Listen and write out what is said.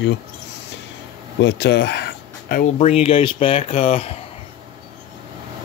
But I will bring you guys back.